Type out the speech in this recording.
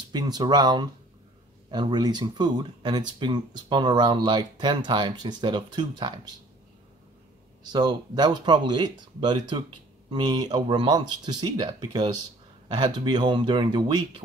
Spins around and releasing food, and it's been spun around like 10 times instead of 2 times. So that was probably it, but it took me over a month to see that because I had to be home during the week.